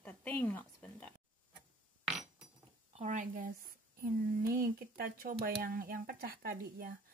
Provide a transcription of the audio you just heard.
Kita tengok sebentar. Alright guys, ini kita coba yang pecah tadi ya.